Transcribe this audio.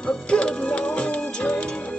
A good long drink.